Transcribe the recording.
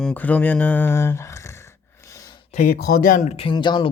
그러면은 되게 거대한 굉장한.